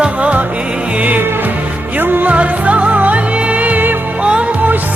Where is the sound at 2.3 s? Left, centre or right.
Right.